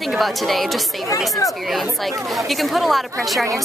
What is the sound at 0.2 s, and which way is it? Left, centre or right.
Speech, centre.